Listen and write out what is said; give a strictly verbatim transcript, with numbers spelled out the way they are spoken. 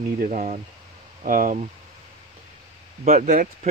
Need it on. Um, but that's